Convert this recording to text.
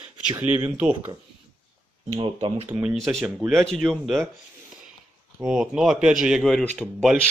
В чехле винтовка. Вот, потому что мы не совсем гулять идем, да. Вот, но опять же я говорю, что